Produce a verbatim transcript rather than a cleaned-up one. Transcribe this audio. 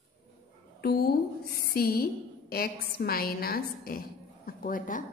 two c x minus a আকৌ এটা।